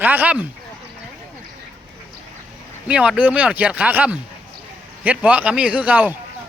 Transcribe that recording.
ขาค่ำ มีหอดดื่มมีหอดเขียดขาค่ำ เห็ดเพาะก็มีคือเก่า